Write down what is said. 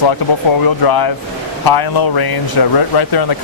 Selectable four-wheel drive, high and low range, right there on the